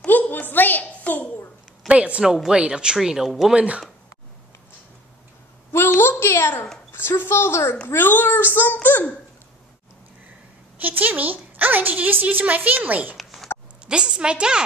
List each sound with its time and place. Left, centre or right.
0.0 s a sound: left
1.9 s a woman's voice: right; by 3.5 s centre
3.5 s speech: right
5.7 s a sound: left
6.9 s a woman's voice: left
7.9 s a child's voice: left
10.8 s a woman's voice: right
13.2 s a sound: centre
13.8 s a woman's voice: centre